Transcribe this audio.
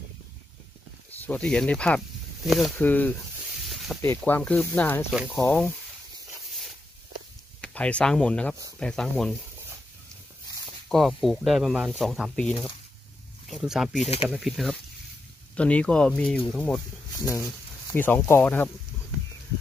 ส่วนที่เห็นในภาพนี่ก็คือ อัปเดตความคืบหน้าในส่วนของ ไผ่ซางหม่นนะครับไผ่ซางหม่น ก็ปลูกได้ประมาณ 2-3 ปีนะครับ 2-3 ปีถ้าจำไม่ผิดนะครับ ตอนนี้ก็มีอยู่ทั้งหมดมี2กอนะครับ